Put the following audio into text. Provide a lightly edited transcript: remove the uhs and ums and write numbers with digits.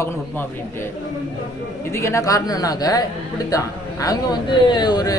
கொடுப்போம் அப்படின்ட்டு. இதுக்கு என்ன காரணம்னாக்க இப்படித்தான் அங்கே வந்து ஒரு.